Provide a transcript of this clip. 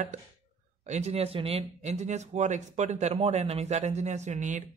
Engineers you need. Engineers who are expert in thermodynamics, that engineers you need.